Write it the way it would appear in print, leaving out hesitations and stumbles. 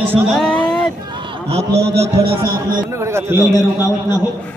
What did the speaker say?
होगा। आप लोग थोड़ा सा अपना खेल में रुकावट ना हो।